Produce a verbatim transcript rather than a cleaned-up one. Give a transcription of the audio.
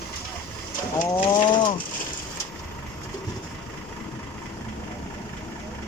อ๋อ